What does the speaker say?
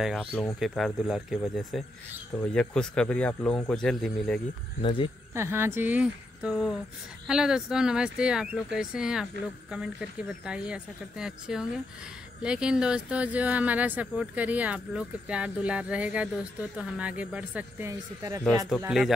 आप लोगों के प्यार दुलार के वजह से। तो यह खुशखबरी आप लोगों को जल्द ही मिलेगी ना जी? हाँ जी। तो हेलो दोस्तों, नमस्ते। आप लोग कैसे हैं? आप लोग कमेंट करके बताइए। आशा करते हैं अच्छे होंगे। लेकिन दोस्तों जो हमारा सपोर्ट करिए, आप लोग के प्यार दुलार रहेगा दोस्तों तो हम आगे बढ़ सकते हैं। इसी तरह प्यार दुलार। दोस्तों प्लीज़।